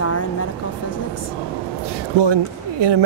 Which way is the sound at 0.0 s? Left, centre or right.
Left.